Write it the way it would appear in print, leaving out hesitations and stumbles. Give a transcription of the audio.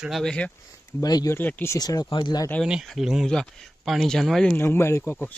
ચડાવે છે, બળી ગયો એટલે ટીસી સડક લાઇટ આવે ને એટલે હું જો પાણી જાનવા ને ઉંબાળી કોક.